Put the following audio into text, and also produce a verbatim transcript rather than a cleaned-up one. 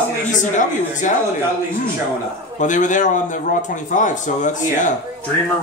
E C W, exactly. You know the Dudleys are showing up. Well, they were there on the Raw twenty-five, so that's, yeah. yeah. Dreamer.